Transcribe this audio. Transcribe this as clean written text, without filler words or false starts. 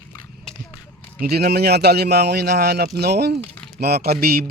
Hindi naman yata alimango hinahanap noon. Mga kabibi.